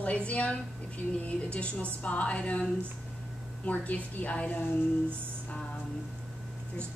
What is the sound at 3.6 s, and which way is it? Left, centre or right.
Speech, left.